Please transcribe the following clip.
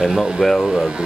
And not well.